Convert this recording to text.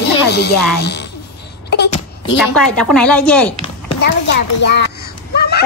Nó hơi bị dài. Đọc coi, đọc cái này là gì?